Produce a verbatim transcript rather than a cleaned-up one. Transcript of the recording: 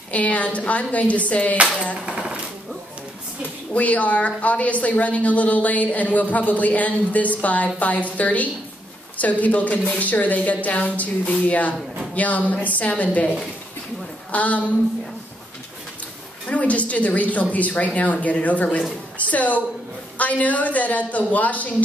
And I'm going to say that we are obviously running a little late, and we'll probably end this by five thirty, so people can make sure they get down to the uh, Yum Salmon Bake. Um, why don't we just do the regional piece right now and get it over with? So I know that at the Washington